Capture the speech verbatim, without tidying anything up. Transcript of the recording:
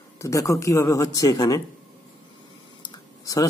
তো দেখো কিভাবে হচ্ছে এখানে। সরাসরি।